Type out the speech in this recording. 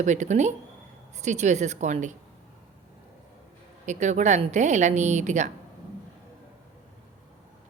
పెట్టుకుని స్టిచ్ వేసేసుకోండి. ఇక్కడ కూడా అంతే, ఇలా నీట్గా.